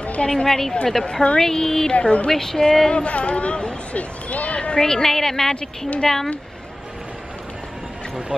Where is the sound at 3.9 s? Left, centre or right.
Left.